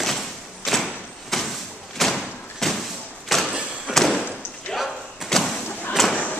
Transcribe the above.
Yep.